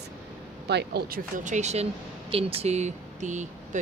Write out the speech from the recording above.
By ultrafiltration into the